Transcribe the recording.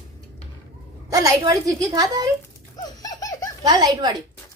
તો લાઈટ વાળી ચીક્કી ખા તારી, ખા લાઈટ વાળી.